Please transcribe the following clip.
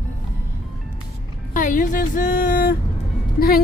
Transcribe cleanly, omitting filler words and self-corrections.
อยู่ซื่อๆ นั่ง